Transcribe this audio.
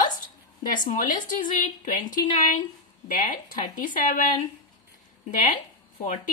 First, the smallest digit 29, then 37, then 40.